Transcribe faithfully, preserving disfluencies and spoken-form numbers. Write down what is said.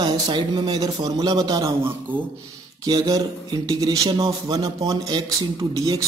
है। साइड में मैं इधर फॉर्मूला बता रहा हूँ आपको कि अगर integration of one upon x into d x।